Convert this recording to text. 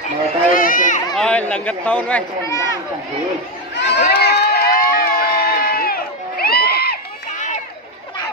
Ôi, là ngất tôn vậy.